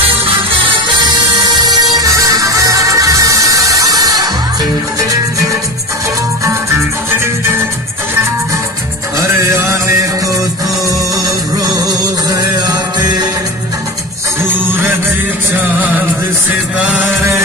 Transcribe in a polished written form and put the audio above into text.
अरे आने को तो रोज आते सूरज चांद सितारे।